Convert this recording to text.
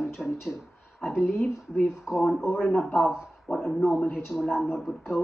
2022. I believe we've gone over and above what a normal HMO landlord would go.